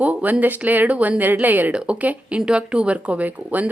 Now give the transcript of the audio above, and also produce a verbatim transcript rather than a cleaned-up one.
ಒಂದೆಷ್ಟಲೇ ಎರಡು, ಒಂದೆರಡಲೇ ಎರಡು. Okay, into ಆಗಿ ಟೂ ಬರ್ಕೋಬೇಕು. ಒಂದು.